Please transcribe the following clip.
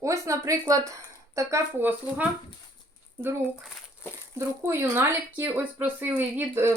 Ось, наприклад, така послуга. Друк. Друкую наліпки, ось просили від